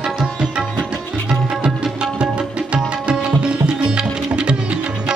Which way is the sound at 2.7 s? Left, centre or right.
Right.